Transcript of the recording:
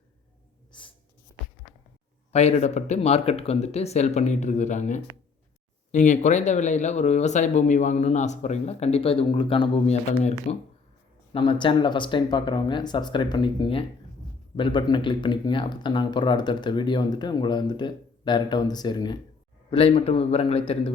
பயிரிடப்பட்டு மார்க்கெட்டுக்கு வந்துட்டு சேல் பண்ணிகிட்டு இருக்கிறாங்க. நீங்கள் குறைந்த விலையில் ஒரு விவசாய பூமி வாங்கணும்னு ஆசைப்பட்றீங்களா? கண்டிப்பாக இது உங்களுக்கான பூமியாக தாங்க இருக்கும். நம்ம சேனலை ஃபஸ்ட் டைம் பார்க்குறவங்க சப்ஸ்கிரைப் பண்ணிக்கோங்க, பெல் பட்டனை கிளிக் பண்ணிக்கோங்க. அப்போ தான் நாங்கள் போடுற அடுத்தடுத்த வீடியோ வந்துட்டு உங்களை வந்துட்டு டைரெக்டாக வந்து சேருங்க. விலை மற்றும் விவரங்களை தெரிந்து.